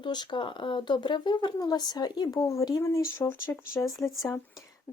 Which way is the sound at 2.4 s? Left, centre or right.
Left.